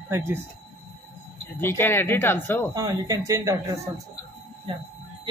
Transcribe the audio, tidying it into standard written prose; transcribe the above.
Like this. We can edit also. You can change the address also. Yeah.